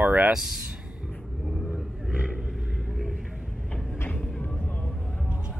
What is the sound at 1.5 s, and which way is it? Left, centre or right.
Vehicle, centre.